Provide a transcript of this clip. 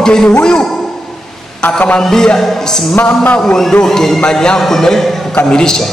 Mgeni huyu? Akamwambia, simama uondoke, imani yako imekukamilisha.